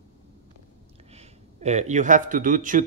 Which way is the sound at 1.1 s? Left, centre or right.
Centre.